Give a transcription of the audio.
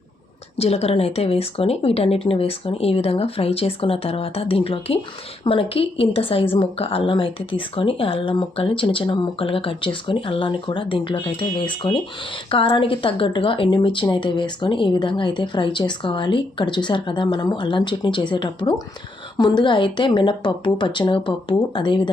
జీలకర్రను అయితే వేసుకొని వీటన్నిటిని వేసుకొని ఈ విధంగా ఫ్రై చేసుకున్న తర్వాత దీంట్లోకి మనకి ఇంత సైజు ముక్క అల్లం అయితే తీసుకొని ఆ అల్లం ముక్కల్ని చిన్న చిన్న ముక్కలుగా కట్ చేసుకొని అల్లాన్ని కూడా దీంట్లోకి అయితే వేసుకొని కారానికి తగ్గట్టుగా ఎండుమిర్చిని అయితే వేసుకొని ఈ విధంగా అయితే ఫ్రై చేసుకోవాలి. ఇక్కడ చూసారు కదా, మనము అల్లం చట్నీ చేసేటప్పుడు ముందుగా అయితే మినప్పప్పు, పచ్చెనగపప్పు, అదేవిధంగా.